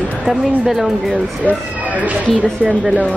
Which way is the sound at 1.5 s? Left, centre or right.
Right.